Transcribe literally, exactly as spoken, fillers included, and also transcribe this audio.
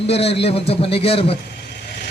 ಗಂಭೀರ ಇರಲಿ, ಒಂದು ಸ್ವಲ್ಪ ನಿಗಾ ಇರ್ಬೇಕು.